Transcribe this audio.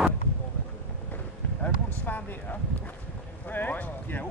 Everyone stand here. Right? Yeah.